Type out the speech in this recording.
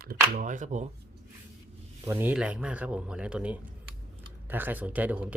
เรียบร้อยครับผม ตัวนี้แรงมากครับผมหัวแรงตัวนี้ ถ้าใครสนใจเดี๋ยวผมจะ